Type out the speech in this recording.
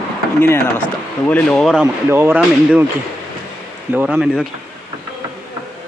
ഇങ്ങനെയാണ് അവസ്ഥ. അതുപോലെ ലോവർ ആം എൻഡ് നോക്കി, ലോവർ ആം എൻഡ് നോക്കി.